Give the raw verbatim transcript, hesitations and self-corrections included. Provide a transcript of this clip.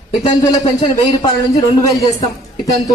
వితంతువుల pension వెయ్యి రూపాయల నుంచి రెండు వేలు చేస్తాం. వితంతు.